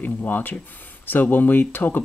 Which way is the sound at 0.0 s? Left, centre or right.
Left.